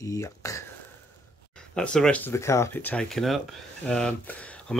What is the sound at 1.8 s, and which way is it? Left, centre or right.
Speech, centre.